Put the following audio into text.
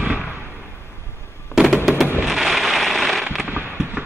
(no speech)